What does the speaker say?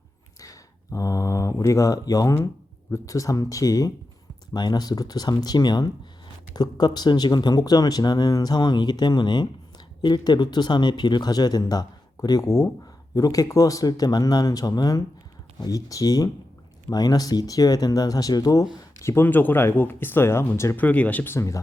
우리가 0 루트 3t 마이너스 루트 3t면 극값은 지금 변곡점을 지나는 상황이기 때문에 1대 루트 3의 비를 가져야 된다. 그리고 이렇게 그었을 때 만나는 점은 2t 마이너스 2t여야 된다는 사실도 기본적으로 알고 있어야 문제를 풀기가 쉽습니다.